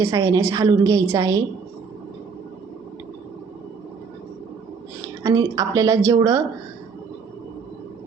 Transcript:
साहाय्याने हलवून घ्यायचं आहे. आणि आपल्याला जेवढं